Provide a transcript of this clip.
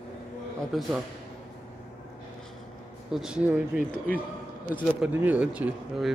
Ó, pessoal. Não tinha um evento. Ui, antes da pandemia, antes. É um